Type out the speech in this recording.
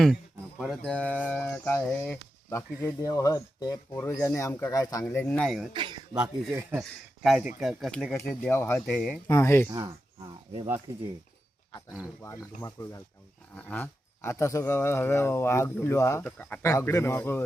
परत काय आहे, बाकीचे देव हत ते पूर्वजांनी आमका काय सांगले नाही हत. बाकीचे काय ते कसले कसले देव हत हे. हा, हे. हा, हे बाकीचे. हा, आता सगळं हवे वाघ दिलो हा. वाघ धुमाकूळ.